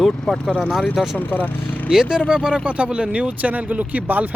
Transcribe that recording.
লুটপাট করা, নারী ধর্ষণ করা, এদের ব্যাপারে কথা বলে নিউজ চ্যানেলগুলো কি বাল।